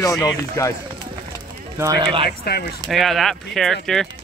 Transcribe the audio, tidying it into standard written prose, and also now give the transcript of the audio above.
Don't know these guys. No, next time we should. They got that character.